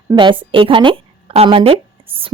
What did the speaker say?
ব্যাস, এখানে আমাদের।